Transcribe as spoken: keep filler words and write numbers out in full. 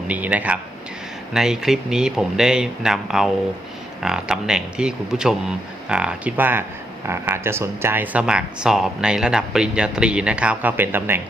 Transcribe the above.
นี้นะครับ ในคลิปนี้ผมได้นำเอา ตำแหน่งที่คุณผู้ชม คิดว่าอาจจะสนใจสมัครสอบในระดับปริญญาตรีนะครับ ก็เป็นตำแหน่ง